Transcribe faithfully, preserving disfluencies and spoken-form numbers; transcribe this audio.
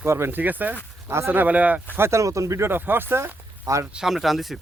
করবেন, ঠিক আছে? আছে না বলে শয়তানের মতন ভিডিওটা ফার্সে আর সামনে টান দিছি।